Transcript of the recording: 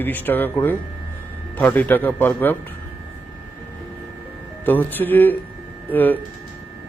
30 টাকা করে, 30 টাকা পার গ্রাফট। তো হচ্ছে যে।